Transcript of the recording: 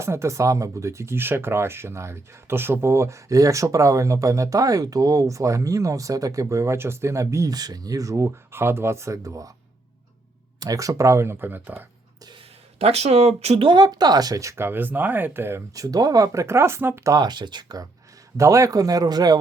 Те саме буде, тільки ще краще навіть. То що, якщо правильно пам'ятаю, то у Флагміно все-таки бойова частина більше, ніж у Х-22. Якщо правильно пам'ятаю. Так що чудова пташечка, ви знаєте, чудова, прекрасна пташечка. Далеко не рожево.